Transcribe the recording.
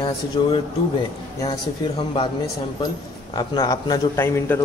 यहाँ से जो ट्यूब है, यहाँ से फिर हम बाद में सैंपल अपना अपना जो टाइम इंटरवल।